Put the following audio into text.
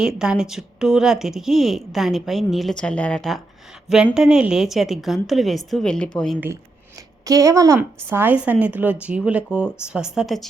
దాని చుట్టూరా తిరిగి దానిపై నీళ్లు చల్లారట. వెంటనే లేచి అది గంతులు వేస్తూ వెళ్ళిపోయింది. కేవలం సాయి సన్నిధిలో జీవులకు స్వస్థత.